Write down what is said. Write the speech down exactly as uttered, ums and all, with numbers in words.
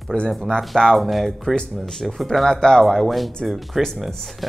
Por exemplo, Natal, né? Christmas. Eu fui para Natal, I went to Christmas.